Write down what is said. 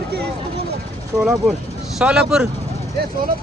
Solapur. Solapur.